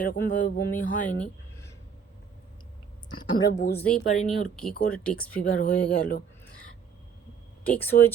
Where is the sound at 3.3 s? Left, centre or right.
Centre.